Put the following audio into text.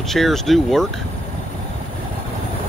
Chairs do work.